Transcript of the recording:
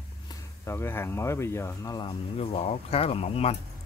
So cái hàng mới bây giờ nó làm những cái vỏ khá là mỏng manh.